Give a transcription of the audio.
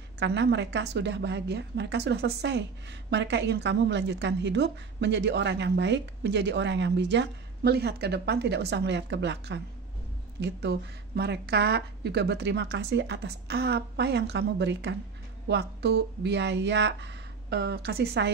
Karena mereka sudah bahagia, mereka sudah selesai. Mereka ingin kamu melanjutkan hidup, menjadi orang yang baik, menjadi orang yang bijak, melihat ke depan, tidak usah melihat ke belakang. Gitu. Mereka juga berterima kasih atas apa yang kamu berikan. Waktu, biaya, kasih sayang.